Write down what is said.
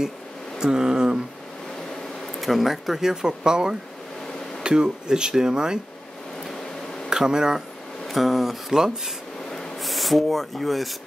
connector here for power, 2 HDMI, camera slots, 4 USB.